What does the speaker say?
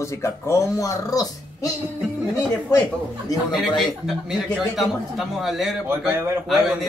Música como arroz. Mire pues, dijo uno por ahí. Mire que hoy estamos alegres porque ha venido.